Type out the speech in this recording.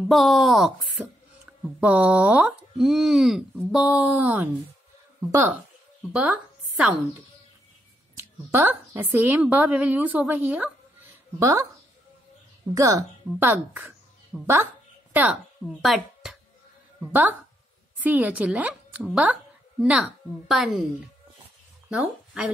Box. B, N, bon. B, B sound. B, the same B we will use over here. B, G, bug. B, T, but. B, see here children. B, N, bun. Now I will